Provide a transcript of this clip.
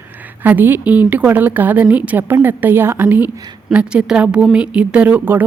అది ఈ ఇంటి కోడలు కాదని చెప్పండి అత్తయ్య అని నక్షత్ర భూమి ఇద్దరు గొడవ.